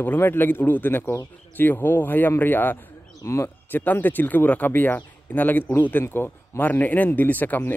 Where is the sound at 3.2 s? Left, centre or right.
Left.